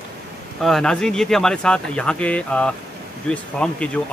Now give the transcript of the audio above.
नाज़रीन, ये थे हमारे साथ यहाँ के जो इस फार्म के जो।